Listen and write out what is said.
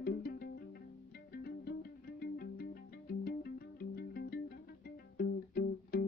(no speech)